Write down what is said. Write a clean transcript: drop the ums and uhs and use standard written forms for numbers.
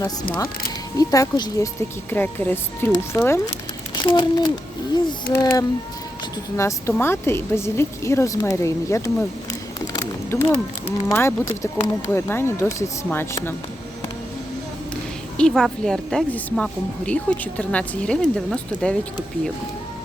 На смак. І також є ось такі крекери з трюфелем чорним і з, що тут у нас, томати, базилік і розмарин. Я думаю, має бути в такому поєднанні досить смачно. І вафлі Артек зі смаком горіху 14 гривень 99 копійок.